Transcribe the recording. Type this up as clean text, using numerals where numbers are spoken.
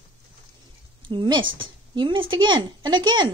You missed. You missed again and again.